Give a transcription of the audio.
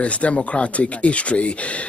Democratic history.